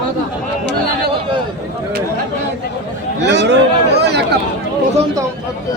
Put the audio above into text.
প্রথম তো।